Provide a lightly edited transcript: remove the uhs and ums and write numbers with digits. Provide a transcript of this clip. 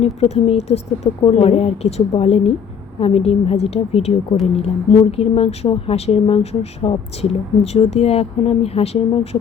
প্রথমে ইতস্তত করলে আর কিছু বলেনি। আমি ডিম ভাজিটা ভিডিও করে নিলাম। মুরগির মাংস, হাঁসের মাংস সব ছিল। যদিও এখন আমি হাঁসের মাংস।